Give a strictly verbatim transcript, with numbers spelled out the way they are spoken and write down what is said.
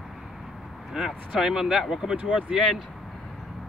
That's time on that. We're coming towards the end.